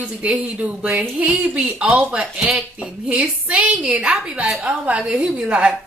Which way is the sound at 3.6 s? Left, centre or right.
Centre.